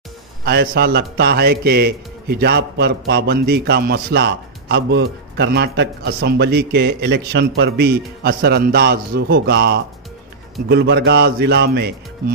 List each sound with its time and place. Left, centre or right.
0.5 s a man's voice: right